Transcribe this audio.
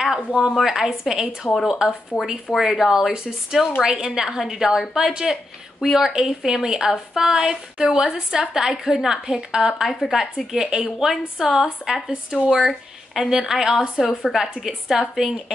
At Walmart, I spent a total of $44, so still right in that $100 budget. We are a family of 5. There was a stuff that I could not pick up. I forgot to get A1 sauce at the store, and then I also forgot to get stuffing.